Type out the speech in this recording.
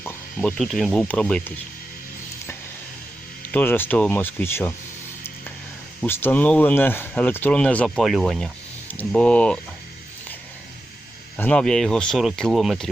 Бо тут він був пробитий. Тоже з того москвича. Установлене електронне запалювання, бо гнав я його 40 км.